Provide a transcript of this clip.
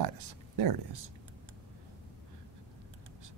There it is.